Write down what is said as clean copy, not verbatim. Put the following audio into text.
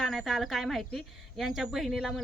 नाही आलं काय माहिती. यांच्या बहिणीला.